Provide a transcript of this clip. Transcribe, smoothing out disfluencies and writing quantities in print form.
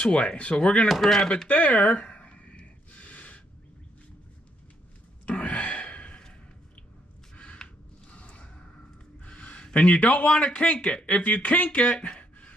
Way. So we're going to grab it there. And you don't want to kink it. If you kink it,